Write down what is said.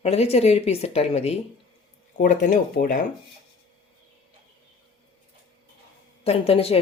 വളരെ ചെറിയൊരു പീസ് ഇട്ടാൽ മതി. കൂടെ തന്നെ ഉപ്പിടാം. തണുത്തതിന് ശേഷം.